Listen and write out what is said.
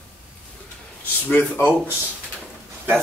Smith Oaks. That's